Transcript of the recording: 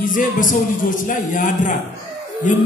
ጊዜ በሰው ልጆች ላይ ያድራል።